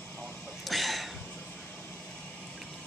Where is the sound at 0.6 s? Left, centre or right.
Centre.